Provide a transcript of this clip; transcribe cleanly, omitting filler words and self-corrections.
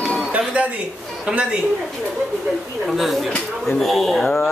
Come, Daddy. Come, Daddy. Come, Daddy. Hindi.